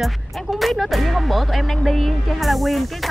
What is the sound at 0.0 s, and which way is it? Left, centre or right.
Speech, centre.